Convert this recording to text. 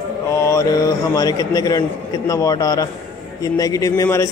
और हमारे कितने करंट, कितना वाट आ रहा। ये नेगेटिव में हमारा।